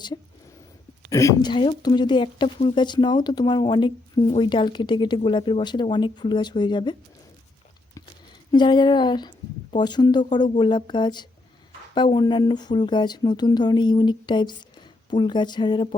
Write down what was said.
যাই হোক, তুমি যদি একটা ফুল গাছ নাও তো তোমার অনেক ওই ডাল কেটে কেটে গোলাপের বসালে অনেক ফুল গাছ হয়ে যাবে। যারা যারা পছন্দ করো গোলাপ গাছ বা অন্যান্য ফুল গাছ, নতুন ধরনের ইউনিক টাইপস ফুল গাছ যারা যারা।